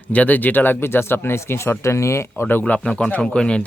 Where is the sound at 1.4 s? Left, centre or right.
Left.